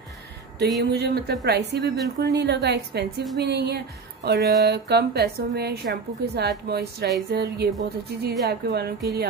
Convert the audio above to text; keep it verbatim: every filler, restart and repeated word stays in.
तो ये मुझे मतलब प्राइसी भी बिल्कुल नहीं लगा, एक्सपेंसिव भी नहीं है और कम पैसों में शैम्पू के साथ मॉइस्चराइज़र, ये बहुत अच्छी चीज़ है आपके बालों के लिए।